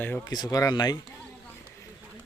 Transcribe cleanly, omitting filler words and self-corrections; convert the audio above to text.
যাই হোক, কিছু করার নাই।